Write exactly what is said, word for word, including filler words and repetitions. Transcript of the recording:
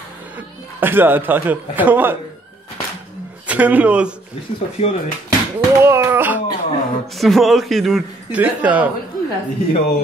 Alter, Attacke. Guck mal. Sinnlos. Willst du das Papier oder nicht? Boah. Smokey, du Dicker. Yo.